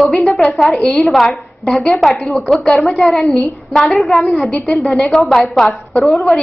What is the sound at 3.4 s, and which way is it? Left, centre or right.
A woman's voice, centre.